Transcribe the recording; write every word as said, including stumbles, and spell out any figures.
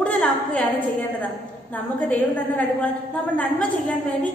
കൂടുതലാക്കുകയാണ് ചെയ്യേണ്ടത്. നമുക്ക് ദൈവം തന്ന കഴിവുകൾ നമ്മൾ നന്മ ചെയ്യാൻ വേണ്ടി.